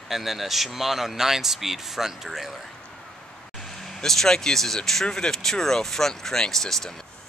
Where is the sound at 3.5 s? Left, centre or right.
Centre.